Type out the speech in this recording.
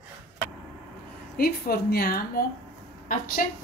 Inforniamo a 100.